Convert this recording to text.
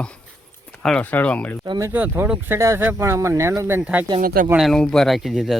હાલો, સડવા મળ્યું. તો મિત્રો, થોડુંક સડ્યા છે, પણ અમારે નેનુબેન થાક્યા નતા, પણ એને ઊભા રાખી દીધા.